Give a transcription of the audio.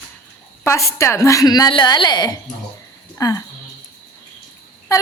ഫസ്റ്റാ നല്ലതല്ലേ? ആ.